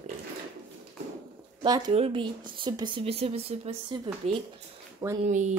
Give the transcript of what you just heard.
But it will be super, super, super, super, super big when we.